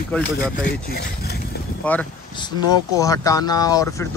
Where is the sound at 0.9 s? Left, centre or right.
Left.